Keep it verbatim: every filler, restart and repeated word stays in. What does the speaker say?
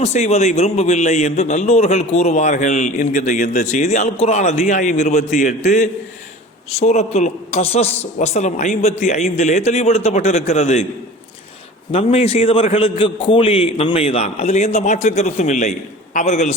செய்வதை விரும்பவில்லை என்று நல்லோர்கள் கூறுவார்கள் என்கின்ற இந்த செய்தி அல் குர்ஆன் அத்தியாயம் இருபத்தி எட்டு சூரத்துல் கசஸ் வசனம் ஐம்பத்தி ஐந்திலே தெளிவுபடுத்தப்பட்டிருக்கிறது. நன்மை செய்தவர்களுக்கு கூலி நன்மைதான், அதில் எந்த மாற்று கருத்தும் இல்லை. அவர்கள்.